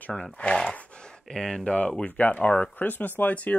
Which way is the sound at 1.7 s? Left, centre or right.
Left.